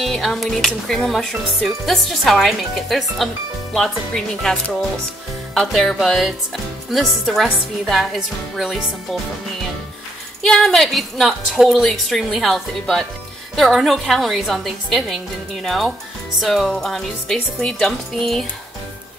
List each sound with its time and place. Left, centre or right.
0.0 s a woman's voice: centre
10.4 s a woman's voice: centre